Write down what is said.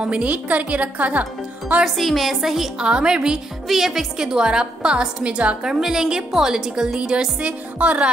Dominate करके रखा था। और सेम ऐसा ही आमिर भी VFX के द्वारा पास्ट में जाकर मिलेंगे पॉलिटिकल लीडर्स से और।